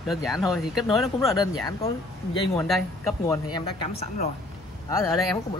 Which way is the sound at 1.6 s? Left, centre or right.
Centre.